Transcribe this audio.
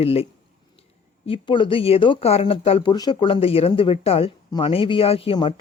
இல்லை. இப்பொழுது ஏதோ காரணத்தால் புருஷ குழந்தை இறந்துவிட்டால் மனைவியாகிய மற்ற